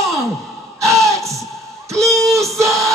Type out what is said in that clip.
Exclusive!